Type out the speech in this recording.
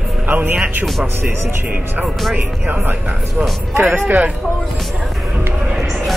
Oh, and the actual buses and tubes. Oh, great. Yeah, I like that as well. Okay, let's go.